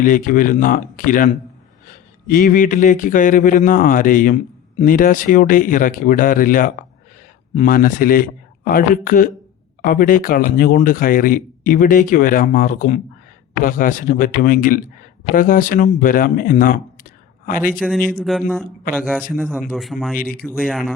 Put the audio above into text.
ലേക്ക് വരുന്ന കിരൺ ഈ വീട്ടിലേക്ക് കയറി വരുന്ന ആരെയും നിരാശയോടെ ഇറക്കി വിടാറില്ല. മനസ്സിലെ അഴുക്ക് അവിടെ കളഞ്ഞുകൊണ്ട് കയറി ഇവിടേക്ക് വരാം ആർക്കും. പ്രകാശന് പറ്റുമെങ്കിൽ പ്രകാശനും വരാം എന്ന് അറിയിച്ചതിനെ തുടർന്ന് പ്രകാശന് സന്തോഷമായിരിക്കുകയാണ്.